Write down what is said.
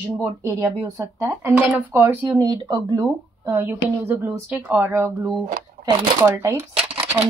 Board area भी हो सकता है। And then of course you need a glue. You can use a glue stick or a glue Fevicol types. And